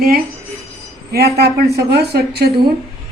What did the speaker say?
हे आता आपण सगळं स्वच्छ धुवून.